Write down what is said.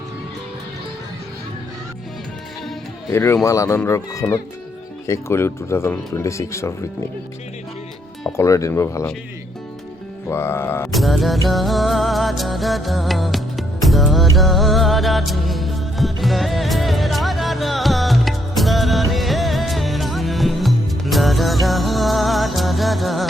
এইদৰে উমাল আনন্দৰ ক্ষণত শেষ কৰিলোঁ 2026ৰ পিকনিক। সকলোৰে দিনবোৰ ভাল হওক। La la la da da da da da da da da da da da da da.